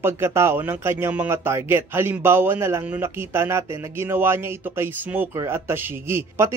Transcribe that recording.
Pagkatao ng kanyang mga target. Halimbawa na lang nung nakita natin na ginawa niya ito kay Smoker at Tashigi. Pati